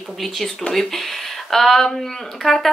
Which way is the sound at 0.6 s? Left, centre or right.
Centre.